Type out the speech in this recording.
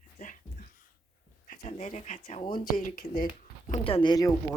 가자, 가자, 내려가자. 언제 이렇게 혼자 내려오고.